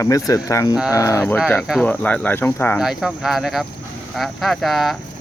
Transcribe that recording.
Message ทางบริจาคทั่วหลายหลายช่องทาง หลายช่องทางนะครับถ้าจะ